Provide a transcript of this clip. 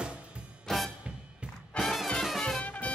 (no speech)